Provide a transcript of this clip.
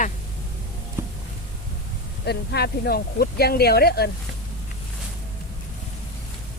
เอิ้นพาพี่น้องขุดอย่างเดียวเด้อเอิ้น